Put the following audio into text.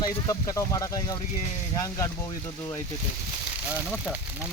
ಇದು ಕಬ್ಬು ಕಟಾವು ಮಾಡಕ್ಕೆ ಈಗ ಅವರಿಗೆ ಹ್ಯಾಂಗ ಅನುಭವ ಇದ್ದದ್ದು ಐತೈತೆ? ನಮಸ್ಕಾರ.